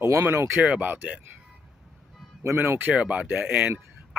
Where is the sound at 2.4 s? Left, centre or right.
Right.